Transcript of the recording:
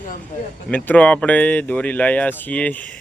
મિત્રો, આપણે દોરી લાયા છીએ.